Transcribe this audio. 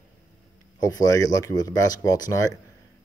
Hopefully I get lucky with the basketball tonight.